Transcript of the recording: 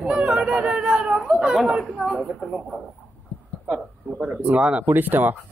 வா, நான் பிடிச்சிட்டேன் வா.